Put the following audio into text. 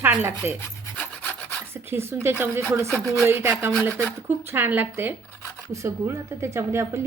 छान लागते. असं खिसून त्याच्यामध्ये थोडंसं गुळही टाका म्हणलं तर खूप छान लागते थोडंसं गूळ. आता त्याच्यामध्ये आपण.